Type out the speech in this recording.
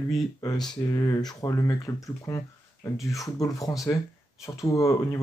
Lui, c'est, je crois, le mec le plus con du football français, surtout au niveau